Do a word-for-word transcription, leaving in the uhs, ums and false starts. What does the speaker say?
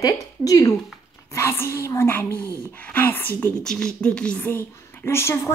Tête du loup. Vas-y, mon ami, ainsi déguisé, le chevreau.